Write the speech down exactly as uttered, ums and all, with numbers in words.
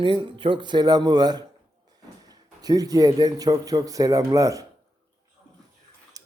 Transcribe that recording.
Çok selamı var. Türkiye'den çok çok selamlar.